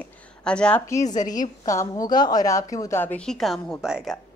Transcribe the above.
आज आपके ज़रिए काम होगा और आपके मुताबिक ही काम हो पाएगा।